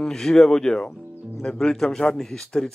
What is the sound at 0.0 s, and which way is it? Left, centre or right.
Speech, centre.